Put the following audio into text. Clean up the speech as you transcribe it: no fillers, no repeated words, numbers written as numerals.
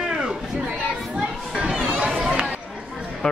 All